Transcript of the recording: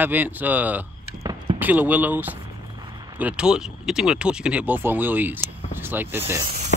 Inch killer willows with a torch. You think with a torch you can hit both of them real easy, just like that there.